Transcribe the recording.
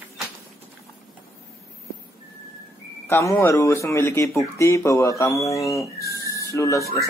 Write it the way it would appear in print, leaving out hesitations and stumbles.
Kamu harus memiliki bukti bahwa kamu lulus.